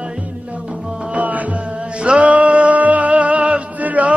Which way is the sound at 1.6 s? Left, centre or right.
Right.